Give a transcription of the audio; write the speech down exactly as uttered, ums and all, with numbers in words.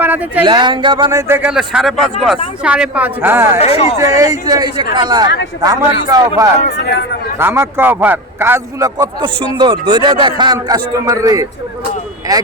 বানাতে চাই? লেহেঙ্গা বানাইতে গেলে সাড়ে পাঁচ গজ। সাড়ে পাঁচ। হ্যাঁ, এই যে এই যে এই যে কালার, ধামাকা অফার, ধামাকা অফার। কাজগুলো কত সুন্দর, ধরে দেখান কাস্টমার রে।